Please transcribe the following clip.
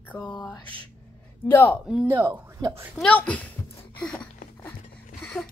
Gosh. No, no, no, no!